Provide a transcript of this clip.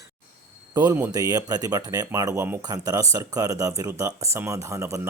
Toll ಮುಂದೆಯೇ ಪ್ರತಿಭಟನೆ ಮಾಡುವ ಮುಖಾಂತರ ಸರ್ಕಾರದ ವಿರುದ್ಧ ಅಸಮಾಧಾನವನ್ನು.